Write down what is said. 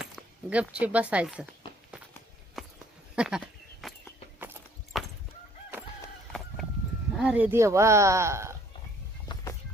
गपचूप बसायचं. अरे देवा.